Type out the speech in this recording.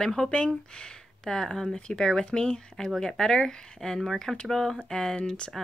I'm hoping that if you bear with me, I will get better and more comfortable, and